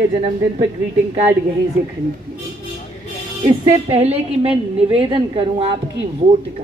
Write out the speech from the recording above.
जन्मदिन पर greeting card यहीं से खरीदती थी। इससे पहले कि मैं निवेदन करूं आपकी वोट का।